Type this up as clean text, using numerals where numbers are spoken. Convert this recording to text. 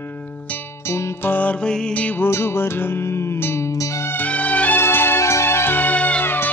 உன் பார்வை ஒருவரம்.